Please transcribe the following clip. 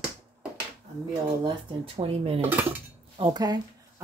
A meal less than 20 minutes. Okay?